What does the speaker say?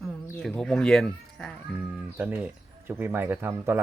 โมงเย็น ถึง6 โมงเย็น ใช่ ตอนนี้ช่วงปีใหม่ก็ทำตอนรับ